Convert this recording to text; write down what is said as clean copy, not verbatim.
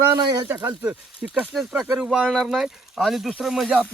रान आहे ह्याच्या खालचं ही कसल्याच प्रकारे वाळणार नाही. आणि दुसरं म्हणजे.